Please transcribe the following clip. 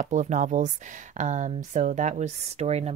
Couple of novels. So that was story number.